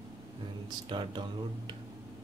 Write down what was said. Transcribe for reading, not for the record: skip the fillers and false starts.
And start download.